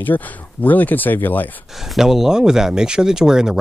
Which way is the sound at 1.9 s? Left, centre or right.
Centre.